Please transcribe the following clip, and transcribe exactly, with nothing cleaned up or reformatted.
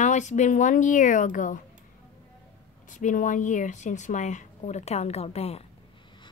Now it's been one year ago. It's been one year since my old account got banned.